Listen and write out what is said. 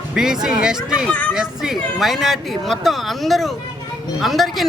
BC, ST, SC, minority మొత్తం అందరికీ.